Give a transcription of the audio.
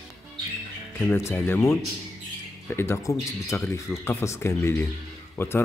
كما تعلمون، فإذا قمت بتغليف القفص كاملة.